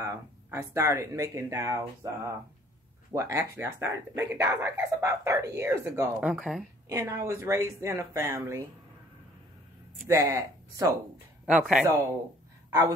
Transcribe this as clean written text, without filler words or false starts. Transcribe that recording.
I started making dolls. Well, actually, I started making dolls, I guess, about 30 years ago. Okay. And I was raised in a family that sewed. Okay. So I was